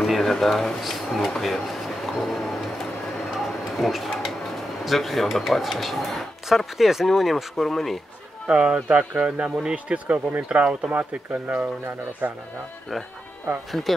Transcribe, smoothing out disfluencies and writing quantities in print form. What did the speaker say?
Unire, dar nu cred. Cu, nu știu, zic eu, de pace și... S-ar putea să ne unim și cu România. Dacă ne-am unit, știți că vom intra automatic în Uniunea Europeană, da? Da. Suntem.